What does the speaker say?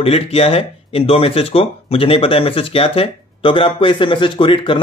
Delete किया है इन दो मैसेज को, मुझे नहीं पता है मैसेज क्या थे। तो अगर आपको ऐसे मैसेज को रीड करना